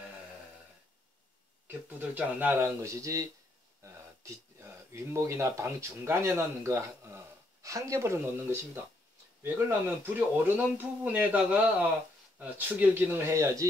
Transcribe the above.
겹부들장을 놔라는 것이지 윗목이나 방 중간에는 한 겹으로 놓는 것입니다. 왜 그러냐면 불이 오르는 부분에다가 축열 기능을 해야지.